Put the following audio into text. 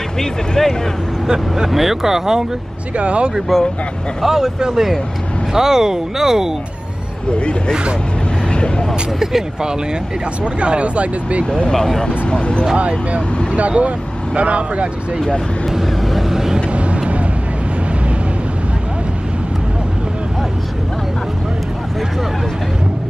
Pizza today, huh? Man, your car hungry? She got hungry, bro. Oh, it fell in. Oh, no. Look, he the 8 months. It ain't fall in. I swear to God, it was like this big, though. All right, fam. You not going? No, I forgot you said you got it. Oh, shit. All right, safe trip.